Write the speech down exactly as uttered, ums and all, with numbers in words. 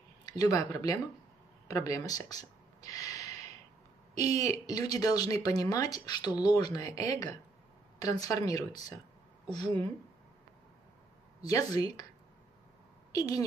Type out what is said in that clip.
Любая проблема – проблема секса. И люди должны понимать, что ложное эго трансформируется в ум, язык и гениталии.